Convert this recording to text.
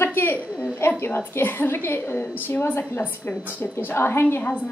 Rikê erkê ve dike, rikê şêwaza klasîk ve wî tiştê dike. Ji ahengê hez.